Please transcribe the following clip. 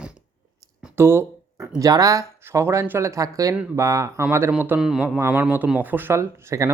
তো যারা শহরাঞ্চলে থাকেন বা আমাদের মতন, আমার মতন মফস্বল, সেখানেও।